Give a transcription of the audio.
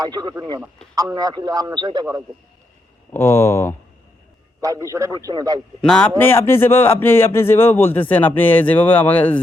আইসে কত নিয়ে না, আমনে আসলে আমনে সেটা করাইছে। ও ভাই বিষয়টা বুঝছেন ভাই? না, আপনি যেভাবে বলতেছেন, আপনি যেভাবে আমাকে।